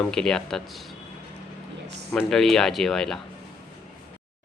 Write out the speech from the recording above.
केली आत्ताच. मंडळी, या जेवायला.